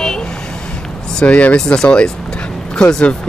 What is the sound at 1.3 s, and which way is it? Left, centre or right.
Speech, left.